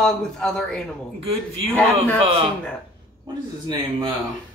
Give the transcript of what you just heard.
With other animals. Good view of Have not seen that. What is his name?